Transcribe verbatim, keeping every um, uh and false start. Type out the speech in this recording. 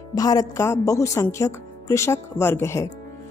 भारत का बहुसंख्यक कृषक वर्ग है।